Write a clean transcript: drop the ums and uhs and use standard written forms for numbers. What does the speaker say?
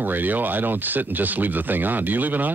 Radio, I don't sit and just leave the thing on. Do you leave it on?